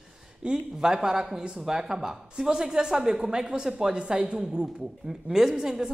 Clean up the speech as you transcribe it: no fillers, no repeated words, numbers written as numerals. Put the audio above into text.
E vai parar com isso, vai acabar. Se você quiser saber como é que você pode sair de um grupo, mesmo sem ter essa